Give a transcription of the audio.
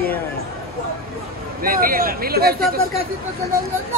Mira, Esos casitos se lo.